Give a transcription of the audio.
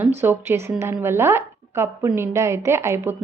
Soak చేసిన దానివల్ల cup నిండా అయితే అయిపోతుంది.